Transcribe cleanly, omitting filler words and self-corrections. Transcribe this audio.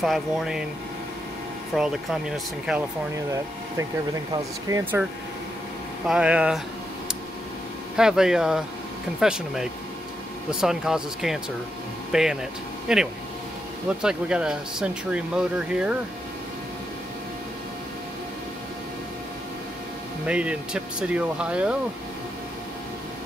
5 warning for all the communists in California that think everything causes cancer. I have a confession to make. The sun causes cancer. Ban it. Anyway, looks like we got a Century motor here. Made in Tipp City, Ohio.